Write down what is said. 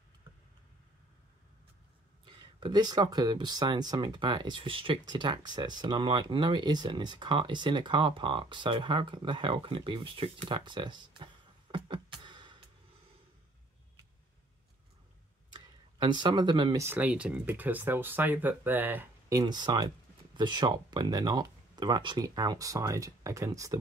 But this locker was saying something about it's restricted access, and I'm like, no, it isn't. It's a car. It's in a car park, so how the hell can it be restricted access? And some of them are misleading because they'll say that they're inside the shop when they're not. They're actually outside against the